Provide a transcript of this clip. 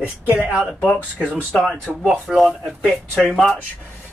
Let's get it out of the box because I'm starting to waffle on a bit too much.